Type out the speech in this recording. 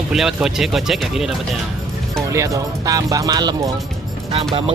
Lewat Gojek ya gini dapatnya. Oh, lihat dong, tambah malam wong, tambah.